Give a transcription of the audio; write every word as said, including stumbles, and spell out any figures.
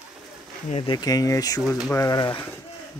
ये देखें, ये शूज़ वगैरह।